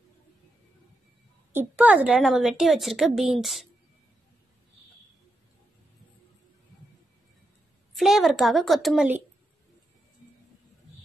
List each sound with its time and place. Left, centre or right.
1.5 s a woman's voice: centre
7.9 s a woman's voice: centre